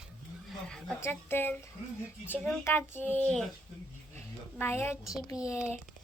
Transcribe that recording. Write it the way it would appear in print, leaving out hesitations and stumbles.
어쨌든 지금까지 마열TV의.